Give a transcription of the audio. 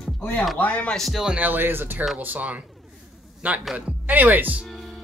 Oh yeah, Why Am I Still in LA is a terrible song. Not good. Anyways.